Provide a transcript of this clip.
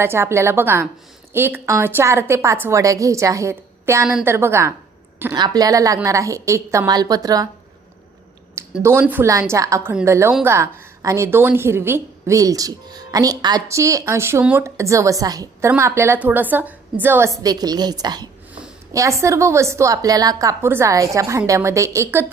आपल्याला बघा एक 4 ते 5 वड्या घ्यायच्या आहेत. त्यानंतर बघा आपल्याला लागणार आहे एक तमालपत्र, 2 फुलांच्या अखंड लवंगा आणि 2 हिरवी वेलची. आणि आजची शिवमूठ जवस आहे, तर मग आपल्याला थोडंसं जवस देखील घ्यायचं आहे. या सर्व वस्तू आपल्याला कापूर जाळायच्या भांड्यामध्ये एकत्र.